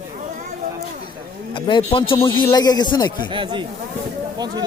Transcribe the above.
আপনার এই পঞ্চমুখী লাগে গেছে নাকি? হ্যাঁ জি।